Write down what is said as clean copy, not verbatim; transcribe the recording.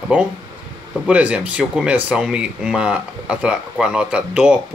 Tá bom? Então, por exemplo, se eu começar com a nota Dó,